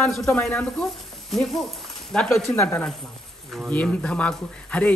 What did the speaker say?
చుట్టమైనందుకు నీకు అట్లా వచ్చిందంట అంటున్నావు. ఏం ధమాకు. అరే.